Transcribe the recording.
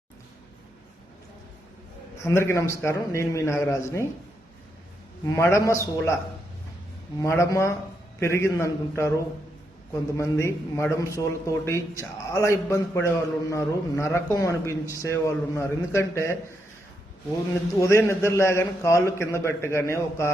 అందరికీ నమస్కారం. నేను మీ నాగరాజుని. మడమ శూల, మడమ పెరిగిందంటుంటారు కొంతమంది. మడమ శూలతోటి చాలా ఇబ్బంది పడే వాళ్ళు ఉన్నారు, నరకం అనిపించే వాళ్ళు ఉన్నారు. ఎందుకంటే ఉదయం నిద్ర లేగానే కాళ్ళు కింద పెట్టగానే ఒక